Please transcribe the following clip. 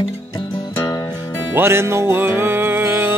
What in the world?